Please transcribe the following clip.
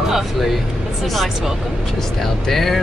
Lovely. That's a nice welcome. Just out there.